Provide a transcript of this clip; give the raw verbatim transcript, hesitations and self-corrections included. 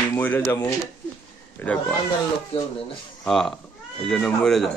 মরে যাবো, এটা কয়। হ্যাঁ, এই জন্য মরে যায়।